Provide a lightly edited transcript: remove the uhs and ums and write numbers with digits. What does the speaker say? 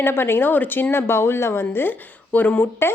என்ன பண்ணுறீங்கன்னா, ஒரு சின்ன பவுலில் வந்து ஒரு முட்டை,